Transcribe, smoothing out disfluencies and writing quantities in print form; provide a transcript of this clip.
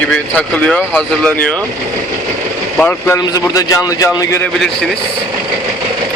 Gibi takılıyor, hazırlanıyor. Balıklarımızı burada canlı canlı görebilirsiniz.